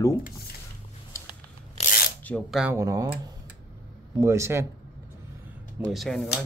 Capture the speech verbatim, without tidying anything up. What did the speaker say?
Lúm. Chiều cao của nó mười xăng ti mét, mười xăng ti mét các bác.